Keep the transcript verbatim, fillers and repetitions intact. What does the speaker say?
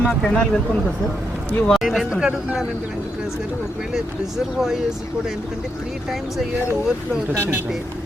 Canal వెళ్తుంది కదా sir ఈ నేను ఎందుకు అడుగుతున్నానంటే వెంకటరాజు గారు, ఒకవేళ రిజర్వాయర్స్ కూడా, ఎందుకంటే three times year overflow అవుతానంటే.